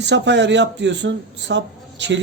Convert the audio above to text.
Sap ayarı yap diyorsun. Sap çelik.